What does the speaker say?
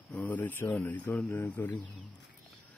मो रच्छा निज कर दै करियै,